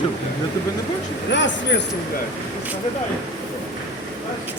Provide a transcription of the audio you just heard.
Я тебе не бачив? Раз свиснув, блядь.